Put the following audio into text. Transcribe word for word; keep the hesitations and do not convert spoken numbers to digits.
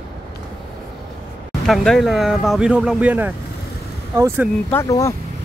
Thẳng đây là vào Vinhomes Long Biên này, Ocean Park đúng không?